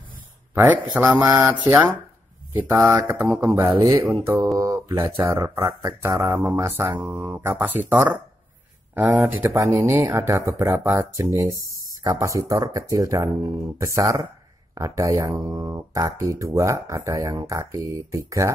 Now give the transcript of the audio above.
Baik, selamat siang. Kita ketemu kembali untuk belajar praktek cara memasang kapasitor. Di depan ini ada beberapa jenis kapasitor kecil dan besar. Ada yang kaki 2, ada yang kaki 3.